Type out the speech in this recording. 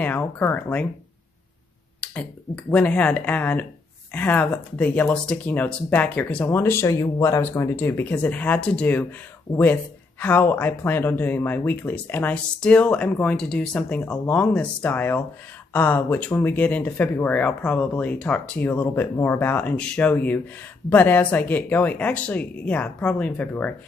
Now, currently, I went ahead and have the yellow sticky notes back here because I wanted to show you what I was going to do, because it had to do with how I planned on doing my weeklies. And I still am going to do something along this style, which when we get into February, I'll probably talk to you a little bit more about and show you. But as I get going, actually, yeah, probably in February.